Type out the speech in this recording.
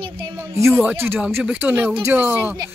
Jo, já ti dám, že bych to neudělala.